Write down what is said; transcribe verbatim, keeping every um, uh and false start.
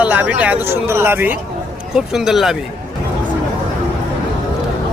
লাভিটা এত সুন্দর লাভি, খুব সুন্দর লাভি।